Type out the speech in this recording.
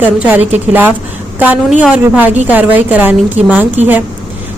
कर्मचारी के खिलाफ कानूनी और विभागीय कार्रवाई कराने की मांग की है।